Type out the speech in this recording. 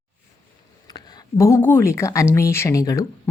ಭೌಗೋಳಿಕ ಅನ್ವೇಷಣೆಗಳು.